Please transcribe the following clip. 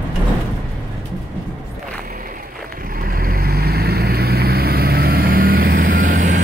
(no speech)